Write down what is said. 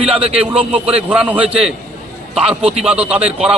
মহিলাদেরকে উলঙ্গ করে ঘোরানো হয়েছে, তার প্রতিবাদও তাদের করা।